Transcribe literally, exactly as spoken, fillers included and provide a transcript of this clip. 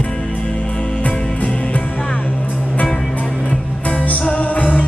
So.